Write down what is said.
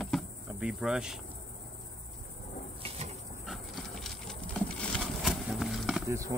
A B brush. And this one.